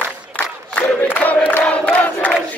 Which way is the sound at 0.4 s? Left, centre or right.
Centre.